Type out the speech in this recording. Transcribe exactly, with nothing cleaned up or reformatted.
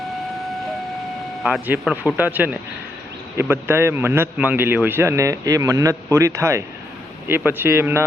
આ જે પણ ફોટા છે ને એ બધાએ મન્નત માંગેલી હોય છે અને એ મન્નત પૂરી થાય એ પછી એમના.